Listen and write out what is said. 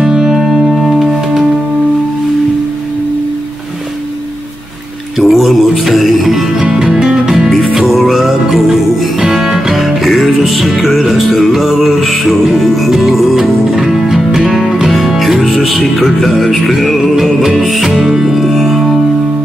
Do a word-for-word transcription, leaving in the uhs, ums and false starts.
One more thing before I go. Here's a secret I still love her so. Here's a secret I still love her so.